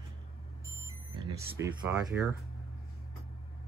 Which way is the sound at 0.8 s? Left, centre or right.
Centre.